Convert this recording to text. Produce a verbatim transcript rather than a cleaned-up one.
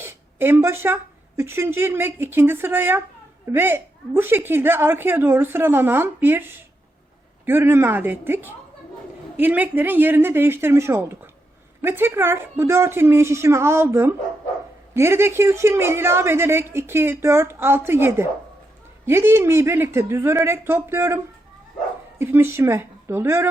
En başa, üçüncü ilmek ikinci sıraya ve bu şekilde arkaya doğru sıralanan bir görünüm elde ettik. İlmeklerin yerini değiştirmiş olduk. Ve tekrar bu dört ilmeği şişime aldım. Gerideki üç ilmeği ilave ederek iki, dört, altı, yedi. yedi ilmeği birlikte düz örerek topluyorum. İpimi şişime doluyorum.